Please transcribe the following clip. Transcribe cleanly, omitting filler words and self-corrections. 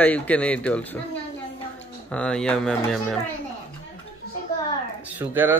You can eat also. Yum, yum, yum, yum. Yum, yum, yum, yum. Sugar. Sugar.